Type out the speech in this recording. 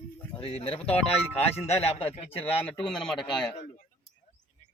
మరి ఇది మిరప తోట, ఇది కాసిందా లేకపోతే అతికిచ్చిర్రా అన్నట్టు ఉందన్నమాట కాయ.